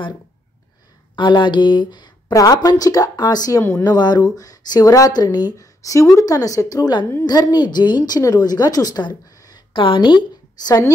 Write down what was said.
అలాగే ప్రాపంచిక ఆశయం ఉన్నవారు శివరాత్రిని శివుడు తన శత్రువులందరినీ జయించిన రోజుగా చూస్తారు. కానీ